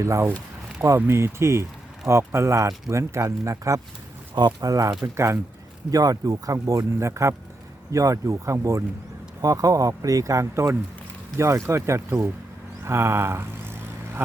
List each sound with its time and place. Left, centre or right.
0.0 s speech: right
4.4 s speech: right
5.0 s speech: right
5.9 s speech: right
12.8 s vehicle: right